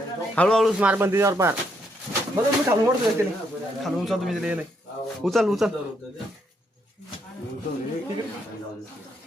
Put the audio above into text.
हळूहळूच मार पण तिच्यावर पार. बघा, मी खालून ओढतो त्याला, खालून उचलतो मी त्याला. उचल उचल.